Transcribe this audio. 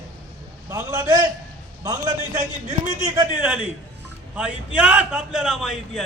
बांगलादेशाची निर्मिती कधी झाली हा इतिहास आपल्याला माहिती आहे.